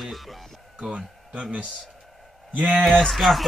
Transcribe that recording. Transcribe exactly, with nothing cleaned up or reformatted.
Go on, don't miss. Yes, Gaffer.